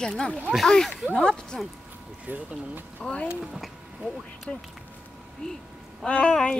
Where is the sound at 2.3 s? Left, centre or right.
Right.